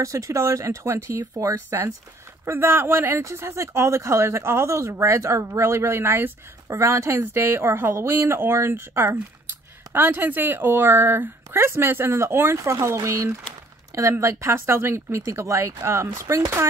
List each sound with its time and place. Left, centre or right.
0.0 s speech: right
1.2 s speech: right